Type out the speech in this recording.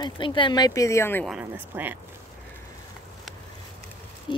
I think that might be the only one on this plant.